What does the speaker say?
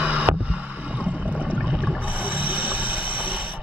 (no speech)